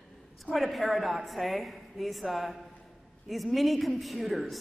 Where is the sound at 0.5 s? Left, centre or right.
Centre.